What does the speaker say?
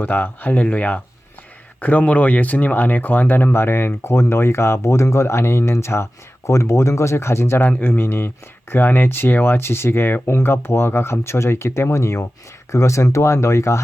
할렐루야. 그러므로 예수님 안에 거한다는 말은 곧 너희가 모든 것 안에 있는 자, 곧 모든 것을 가진 자란 의미니 그 안에 지혜와 지식의 온갖 보화가 감추어져 있기 때문이요. 그것은 또한 너희가.